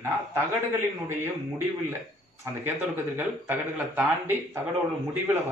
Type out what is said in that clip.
தகடுகளினுடைய முடிவில் அந்த கேத்தோடு கதிர்கள் தகடுகளை தாண்டி தகடோட முடிவில்.